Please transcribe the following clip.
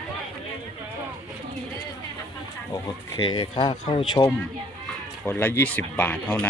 โอเค ค่าเข้าชม คนละ 20 บาทเท่านั้น